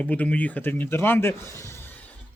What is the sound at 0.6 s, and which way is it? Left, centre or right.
Speech, left.